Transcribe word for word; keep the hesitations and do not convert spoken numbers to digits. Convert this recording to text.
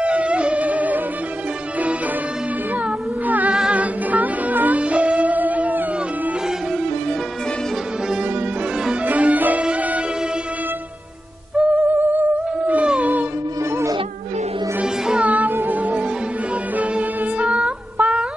人啊！不愁。慘。